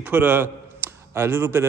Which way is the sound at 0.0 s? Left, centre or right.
Centre.